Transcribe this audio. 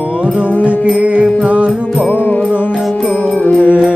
মরণকে প্রাণ বরণ করে।